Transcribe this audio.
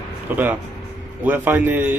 Dobra. W ogóle fajny.